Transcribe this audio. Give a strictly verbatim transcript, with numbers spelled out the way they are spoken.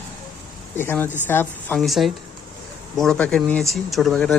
এখানে হচ্ছে sap fungicide, বড় প্যাকেট নিয়েছি, ছোটো প্যাকেটটা।